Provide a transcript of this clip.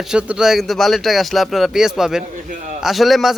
70 টাকা কিন্তু বালির টাকা আসলে আপনারা পেঁয়াজ পাবেন। আসলে মাছ।